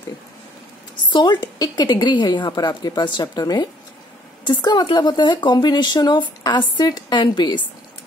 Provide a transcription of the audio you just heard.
Salt एक category है यहाँ पर आपके पास चैप्टर में, जिसका मतलब होता है combination of acid and base.